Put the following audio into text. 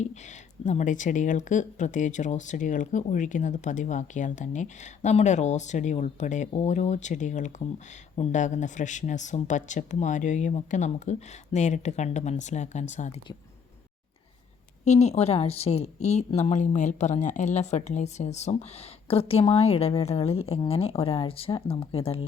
നമ്മുടെ ചെടികൾക്ക്, പ്രത്യേകിച്ച് റോസ് ചെടികൾക്ക് ഒഴിക്കുന്നത് പതിവാക്കിയാൽ തന്നെ നമ്മുടെ റോസ് ചെടി ഉൾപ്പെടെ ഓരോ ചെടികൾക്കും ഉണ്ടാകുന്ന ഫ്രഷ്നെസ്സും പച്ചപ്പും ആരോഗ്യവുമൊക്കെ നമുക്ക് നേരിട്ട് കണ്ട് മനസ്സിലാക്കാൻ സാധിക്കും. ഇനി ഒരാഴ്ചയിൽ നമ്മൾ ഈ മേൽപ്പറഞ്ഞ എല്ലാ ഫെർട്ടിലൈസേഴ്സും കൃത്യമായ ഇടവേളകളിൽ എങ്ങനെ ഒരാഴ്ച നമുക്കിതെല്ലാം.